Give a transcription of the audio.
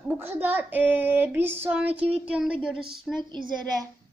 Bu kadar. Bir sonraki videomda görüşmek üzere.